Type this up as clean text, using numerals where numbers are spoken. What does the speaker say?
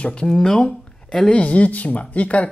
Que não é legítima. E, cara,